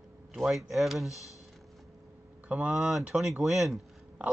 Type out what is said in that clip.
Dwight Evans. Come on, Tony Gwynn. I